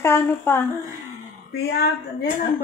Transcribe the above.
Kano pa? Yan ang.